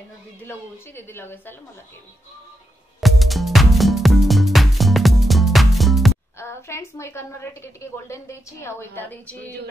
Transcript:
ଦିଦି ଲଗାଉଛି, ଦିଦି ଲଗେଇ ସାରିଲେ ମୁଁ ଲଗେଇବି। ଫ୍ରେଣ୍ଡସ୍, ମୁଁ ଏଇ କର୍ଣ୍ଣରରେ ଟିକେ ଟିକେ ଗୋଲ୍ଡେନ ଦେଇଛି ଆଉ ଏଇଟା ଦେଇଛି।